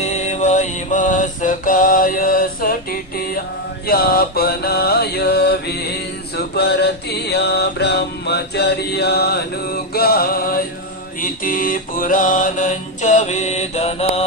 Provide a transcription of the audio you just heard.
Eva imassa kāyassa ṭhitiyā yāpanāya vihiṃsuparatiyā brahmacariyānuggahāya, iti purāṇañca vedanaṃ.